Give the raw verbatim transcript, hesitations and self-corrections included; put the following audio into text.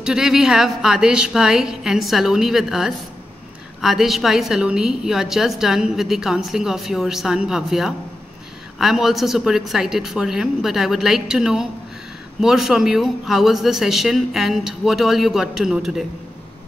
Today we have Adesh Bhai and Saloni with us. Adesh Bhai, Saloni, you are just done with the counseling of your son Bhavya. I'm also super excited for him, but I would like to know more from you. How was the session and what all you got to know today?